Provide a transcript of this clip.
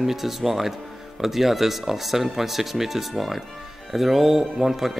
Meters wide, while the others are 7.6 meters wide, and they're all 1.8